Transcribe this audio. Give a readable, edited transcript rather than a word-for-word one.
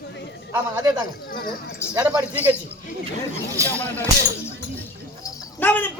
ஆமாங்க, அதே தாங்க, எடப்பாடி ஜிஹெச். நமது.